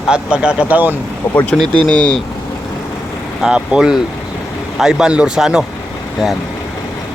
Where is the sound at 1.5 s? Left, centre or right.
Centre.